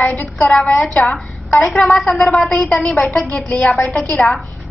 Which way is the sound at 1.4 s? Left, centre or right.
Left.